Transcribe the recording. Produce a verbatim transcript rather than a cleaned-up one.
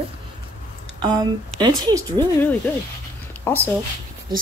Um, and it tastes really, really good. Also,